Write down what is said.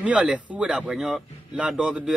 မ့ၢ်အီၤလဲၣ်သူဝဲဒၣ်ပှၤကညီလၢအဒီသဒၢ